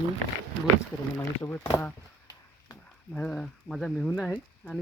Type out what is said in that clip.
मी बुरुज करून माझ्यासोबत हा माझा मेहुणा आहे आणि.